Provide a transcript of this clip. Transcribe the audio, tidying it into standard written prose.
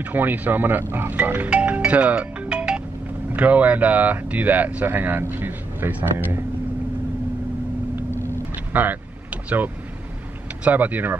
2:20, so I'm gonna, oh fuck, to go and do that. So hang on, she's FaceTiming me. All right, so sorry about the interruption.